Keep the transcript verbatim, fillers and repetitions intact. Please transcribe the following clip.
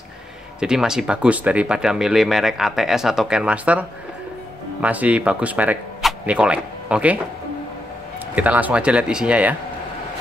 Jadi masih bagus daripada milih merek A T S atau Kenmaster, masih bagus merek Nicolec. Oke, kita langsung aja lihat isinya ya.